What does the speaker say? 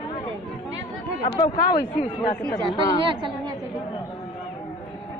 अब का वैसी वैसी आके तब। हाँ। चल चल।